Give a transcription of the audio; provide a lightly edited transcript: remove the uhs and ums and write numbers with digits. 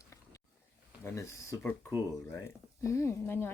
That is super cool, right? When you